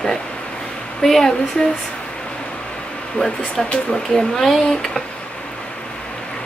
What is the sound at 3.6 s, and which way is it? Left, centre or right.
A woman's voice, centre.